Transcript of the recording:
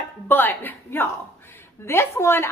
But y'all, this one